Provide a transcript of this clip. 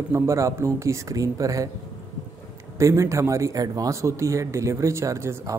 Number आप लोगों की स्क्रीन पर है। पेमेंट हमारी एडवांस होती है, डिलीवरी चार्जेस आप।